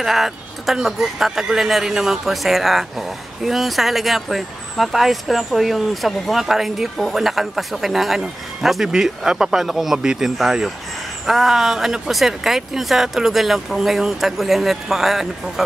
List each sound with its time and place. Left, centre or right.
0.0 s speech: centre